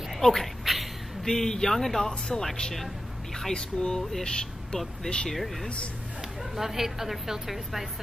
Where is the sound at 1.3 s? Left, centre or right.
Centre.